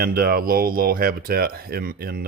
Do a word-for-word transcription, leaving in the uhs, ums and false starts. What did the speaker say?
And uh, low, low habitat in, in